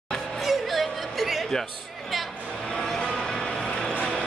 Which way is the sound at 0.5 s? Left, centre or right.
Centre.